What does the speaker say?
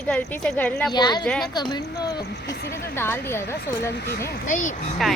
गलती से घर ना पहुंच जाए. यार, उतना कमेंट में किसी ने तो डाल दिया था, सोलंकी ने. नहीं. काय?